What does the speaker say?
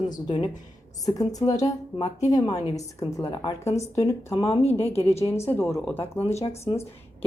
Dönüp sıkıntılara, maddi ve manevi sıkıntılara arkanızı dönüp tamamıyla geleceğinize doğru odaklanacaksınız.